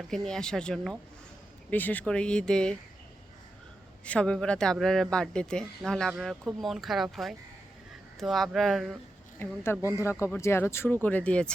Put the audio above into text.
নিয়ে আসার জন্য, বিশেষ করে ঈদে, শবে বরাতে, আবরারের বার্থডেতে, নাহলে আবরার খুব মন খারাপ হয়। তো আবরার এবং তার বন্ধুরা কবর জিয়ারত শুরু করে দিয়েছে।